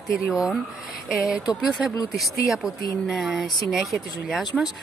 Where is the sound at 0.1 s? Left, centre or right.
Centre.